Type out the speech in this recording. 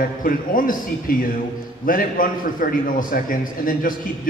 put it on the CPU, let it run for 30 milliseconds, and then just keep